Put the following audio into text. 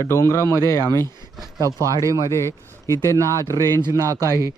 डोंगरामध्ये आहे आम्ही, त्या पहाडीमध्ये. इथे ना रेंज ना काही.